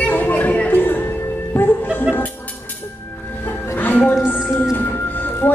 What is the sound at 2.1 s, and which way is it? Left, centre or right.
Music, centre.